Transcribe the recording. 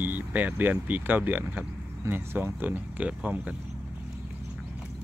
8 เดือน ปี 9 เดือนครับ นี่สองตัวนี้เกิดพร้อมกัน